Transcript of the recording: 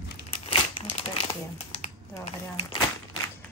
Вот такие два варианта.